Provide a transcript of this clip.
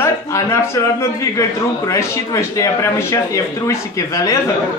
Она все равно двигает руку, рассчитывая, что я прямо сейчас ей в трусики залезу.